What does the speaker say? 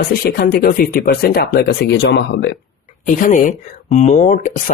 আছে, সেখান থেকেও 50% আপনার কাছে গিয়ে জমা হবে। এখানে মোট।